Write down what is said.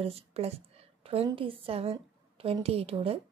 +27 28ஓட.